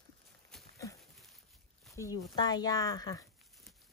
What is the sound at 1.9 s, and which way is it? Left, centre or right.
Speech, centre.